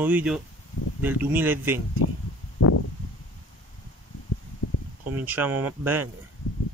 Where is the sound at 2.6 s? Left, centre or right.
Left.